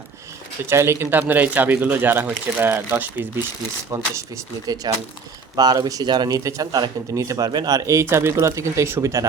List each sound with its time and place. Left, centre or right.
0.7 s speech: right
1.1 s speech: right
3.9 s speech: right
4.6 s a man's voice: right
7.8 s speech: right
8.1 s speech: right